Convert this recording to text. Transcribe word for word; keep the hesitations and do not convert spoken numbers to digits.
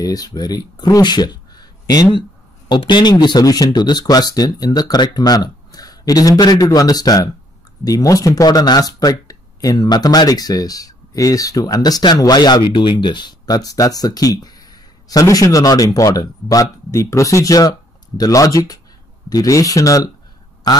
Is very crucial in obtaining the solution to this question in the correct manner. It is imperative to understand the most important aspect in mathematics is, is to understand why are we doing this. That's, that's the key. Solutions are not important, but the procedure, the logic, the rationale